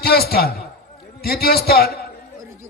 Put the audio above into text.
তৃতীয় স্থান।